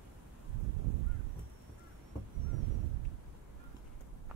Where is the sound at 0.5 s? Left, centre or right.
Right.